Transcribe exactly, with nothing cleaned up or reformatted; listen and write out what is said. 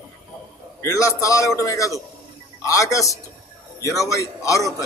ఇళ్ల స్థలాలు ఇవ్వటమే కాదు, ఆగస్ట్ ఇరవై ఆరో తారీఖు.